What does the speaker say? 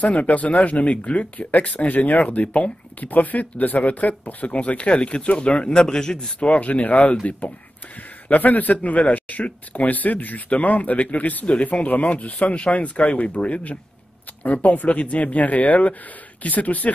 Scène un personnage nommé Gluck, ex-ingénieur des ponts, qui profite de sa retraite pour se consacrer à l'écriture d'un abrégé d'histoire générale des ponts. La fin de cette nouvelle à chute coïncide justement avec le récit de l'effondrement du Sunshine Skyway Bridge, un pont floridien bien réel qui s'est aussi